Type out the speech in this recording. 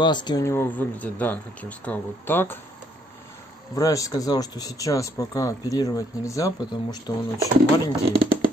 Глазки у него выглядят, да, как я уже сказал, вот так. Врач сказал, что сейчас пока оперировать нельзя, потому что он очень маленький.